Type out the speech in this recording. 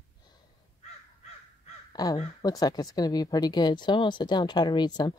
Looks like it's going to be pretty good. So I'm going to sit down and try to read some.